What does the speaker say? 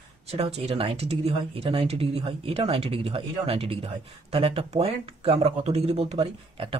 সেটা হচ্ছে এটা 90 ডিগ্রি হয়, এটা 90 ডিগ্রি হয়, এটাও 90 ডিগ্রি হয়, এটাও 90 ডিগ্রি হয়। তাহলে একটা পয়েন্টকে আমরা কত ডিগ্রি বলতে পারি? একটা।